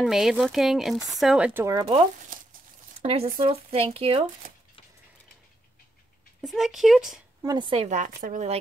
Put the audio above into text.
Handmade looking and so adorable. And there's this little thank you. Isn't that cute? I'm going to save that because I really like